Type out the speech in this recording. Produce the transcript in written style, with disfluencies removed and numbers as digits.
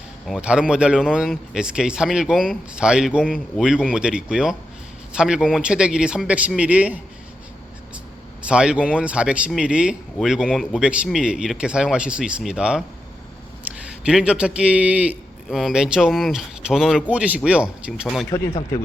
다른 모델로는 SK310, 410, 510 모델이 있고요. 310은 최대 길이 310mm, 410은 410mm, 510은 510mm 이렇게 사용하실 수 있습니다. 비닐 접착기 맨 처음 전원을 꽂으시고요. 지금 전원 켜진 상태고요.